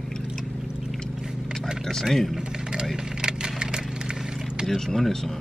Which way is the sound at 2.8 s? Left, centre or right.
Centre.